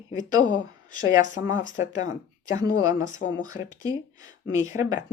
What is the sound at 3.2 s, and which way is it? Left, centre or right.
Speech, left.